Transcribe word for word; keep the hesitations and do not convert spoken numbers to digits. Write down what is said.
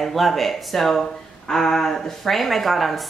I love it. So uh, the frame I got on